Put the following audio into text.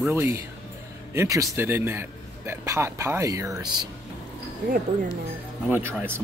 Really interested in that pot pie of yours. You're going to burn your mouth. I'm going to try some.